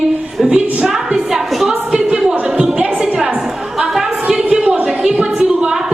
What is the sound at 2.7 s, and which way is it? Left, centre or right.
Music, centre.